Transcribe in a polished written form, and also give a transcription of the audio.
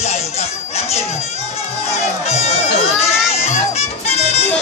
ใหญ่กับน้ำเย็น